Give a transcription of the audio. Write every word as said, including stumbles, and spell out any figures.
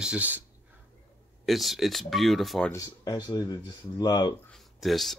It's just, it's, it's beautiful. I just absolutely just love this.